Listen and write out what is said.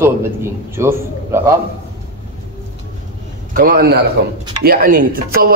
طول بدقين. شوف رقم كما قلنا لكم، يعني تتصور.